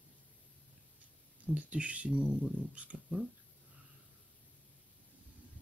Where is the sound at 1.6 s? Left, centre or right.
Right.